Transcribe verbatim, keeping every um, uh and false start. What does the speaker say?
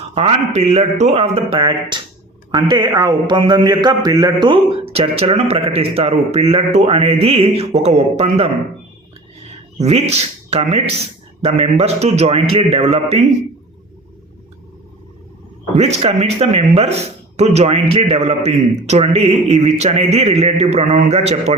On pillar two of the pact అంటే ఆ ఒప్పందం యొక్క పిల్లర్ టూ చర్చలను ప్రకటిస్తారు. పిల్లర్ టూ అనేది ఒక ఒప్పందం. Which commits the members to jointly developing which commits the members to jointly developing. చూడండి, ఈ విచ్ అనేది రిలేటివ్ ప్రొనౌన్గా చెప్ప.